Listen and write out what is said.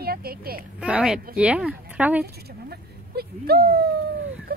Throw it, yeah, throw it.